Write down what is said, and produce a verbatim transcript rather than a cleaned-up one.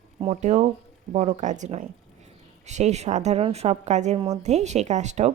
মোটেও বড় কাজ নয়, সেই সাধারণ সব কাজের মধ্যেই সেই কাজটাও।